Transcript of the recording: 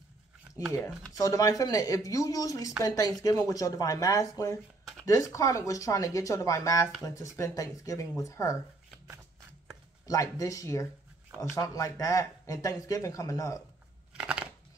Yeah. So Divine Feminine, if you usually spend Thanksgiving with your Divine Masculine, this karmic was trying to get your Divine Masculine to spend Thanksgiving with her. Like this year or something like that. And Thanksgiving coming up.